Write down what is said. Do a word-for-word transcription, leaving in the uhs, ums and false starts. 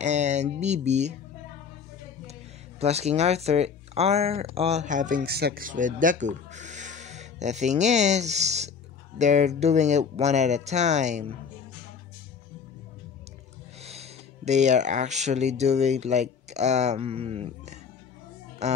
And B B plus King Arthur are all having sex with Deku. The thing is, they're doing it one at a time. They are actually doing like um.